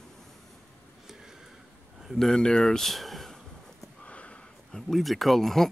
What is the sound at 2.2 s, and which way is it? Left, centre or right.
Speech, centre.